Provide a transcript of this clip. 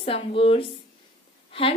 Some words. Have